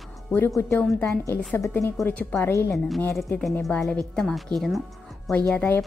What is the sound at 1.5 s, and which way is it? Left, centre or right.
Speech, left.